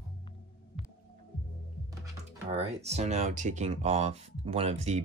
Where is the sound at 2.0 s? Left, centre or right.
Centre.